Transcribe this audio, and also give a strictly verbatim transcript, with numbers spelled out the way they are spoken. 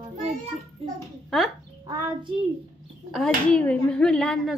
हा? आजी. आजी होय. मी म्हणलं अण्णा.